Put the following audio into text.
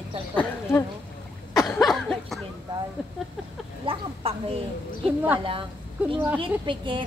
Ka rin eh, no? Judgmental. Wala kang pake. Inggit ka lang. Inggit, pikit.